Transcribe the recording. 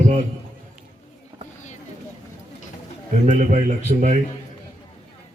MLA Bhai Lakshman Bhai.